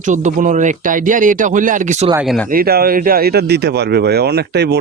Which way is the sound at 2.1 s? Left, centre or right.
Centre.